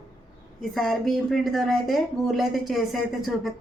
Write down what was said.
ఈసారి బియ్యం పిండితోనైతే బూరెలు అయితే చేసి అయితే చూపిస్తాను.